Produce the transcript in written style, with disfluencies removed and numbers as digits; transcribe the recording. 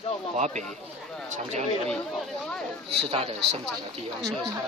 华北长江流域是它的生长的地方，所以它。